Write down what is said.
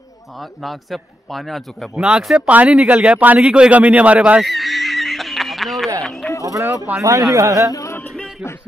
हाँ, नाक से पानी आ चुका है। नाक से पानी निकल गया है, पानी की कोई कमी नहीं हमारे पास। अपने हो गया, अपने को पानी निकाला है।